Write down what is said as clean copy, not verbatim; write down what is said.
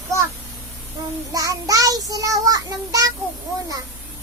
Ko. Daanday sila wa namdako kuna.